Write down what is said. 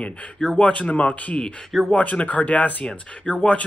You're watching the Maquis, you're watching the Cardassians, you're watching